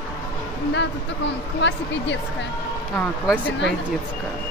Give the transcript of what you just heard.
Да, тут только он классика и детская. А, классика и детская.